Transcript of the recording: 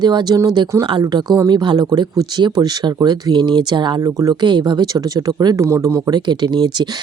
দেওয়ার জন্য দেখুন আলুটাকেও আমি ভালো করে কুচিয়ে পরিষ্কার করে ধুয়ে নিয়েছি। আর আলুগুলোকে এইভাবে ছোট ছোট করে ডুমো ডুমো করে কেটে নিয়েছি।